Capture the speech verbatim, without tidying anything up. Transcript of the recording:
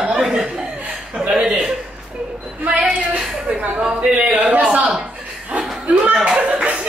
梁麗傑，唔係啊，要連埋個。你哋兩個。一神。唔係。